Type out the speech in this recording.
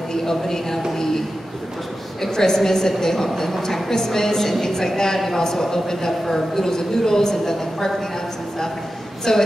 The opening of the Christmas at the hometown Christmas and things like that. We've also opened up for Oodles and Noodles and done the park cleanups and stuff. So.